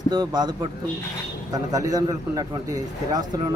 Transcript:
బాధపడుతూ తన తల్లిదండ్రులకు ఉన్నటువంటి స్థిరాస్తులను.